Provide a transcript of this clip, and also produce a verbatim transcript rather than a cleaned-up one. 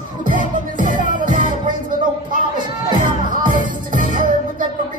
The problem is I got a lot of brains but no polish. A lot of hollies to be heard with every.